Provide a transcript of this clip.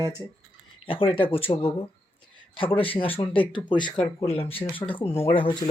আছে। এখন এটা গোছাবো গো। ঠাকুরের সিংহাসনটা একটু পরিষ্কার করলাম, সিংহাসনটা খুব নোংরা হয়েছিল।